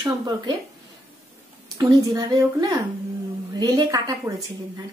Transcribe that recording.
সম্পর্কে উনি যেভাবে হোক না রেলে কাটা পড়েছিলেন আর।